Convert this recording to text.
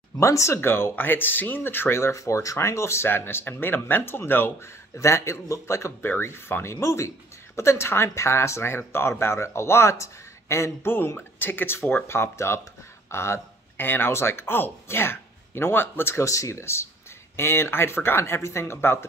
Months ago, I had seen the trailer for Triangle of Sadness and made a mental note that it looked like a very funny movie. But then time passed and I hadn't thought about it a lot, and boom, tickets for it popped up. And I was like, oh yeah, you know what? Let's go see this. And I had forgotten everything about the